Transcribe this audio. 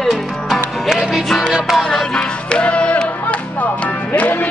Nie widzenia pana dziś chcę. Mocno. Nie.